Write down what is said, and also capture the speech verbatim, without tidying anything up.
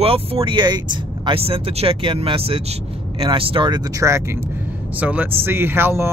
twelve forty-eight, I sent the check-in message and I started the tracking. So let's see how long.